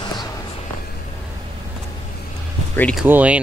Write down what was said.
Pretty cool, ain't